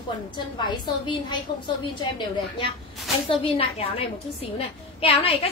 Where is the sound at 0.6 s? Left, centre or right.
Centre.